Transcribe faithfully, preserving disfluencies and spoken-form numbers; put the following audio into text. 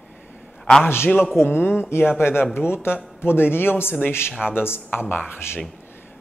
A argila comum e a pedra bruta poderiam ser deixadas à margem.